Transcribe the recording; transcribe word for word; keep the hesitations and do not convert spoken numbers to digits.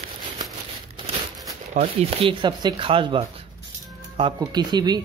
और इसकी एक सबसे ख़ास बात, आपको किसी भी।